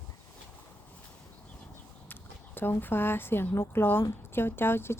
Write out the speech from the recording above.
ท้องฟ้าเสียงนกร้อง เจ้าเจ้า